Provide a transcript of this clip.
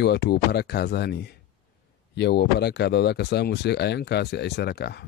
Wato farar kaza ne. Yauwa, farar kaza za ka samu, sai a yanka, sai a yi sadaka.